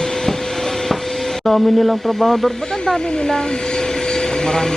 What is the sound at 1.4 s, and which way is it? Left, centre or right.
Speech, centre.